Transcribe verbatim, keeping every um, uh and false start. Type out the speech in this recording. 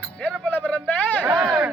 நெருப்புல பிறந்த.